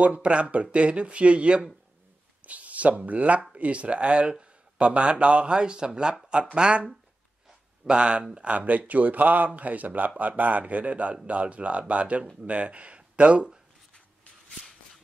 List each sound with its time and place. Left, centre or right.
0.0 s a man's voice: right